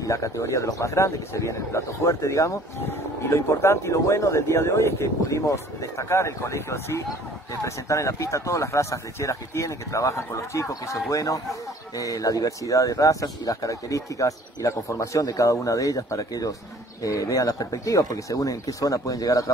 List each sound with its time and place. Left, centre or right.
0.0 s a man's voice: left